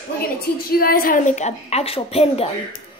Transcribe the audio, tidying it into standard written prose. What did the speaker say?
We're going to teach you guys how to make an actual pen gun.